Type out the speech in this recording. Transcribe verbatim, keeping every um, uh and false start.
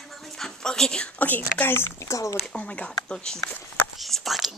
Lollipop. Okay, okay, guys, you gotta look. Oh my god, look, she's she's fucking.